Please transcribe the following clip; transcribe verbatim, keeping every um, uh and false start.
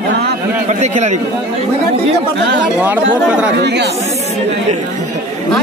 प्रत्येक खिलाड़ी को। बहुत खतरा।